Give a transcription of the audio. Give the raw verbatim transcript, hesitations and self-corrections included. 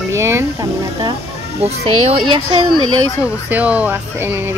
También, caminata, buceo. Y allá es donde Leo hizo buceo en el